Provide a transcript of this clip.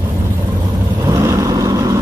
(no speech)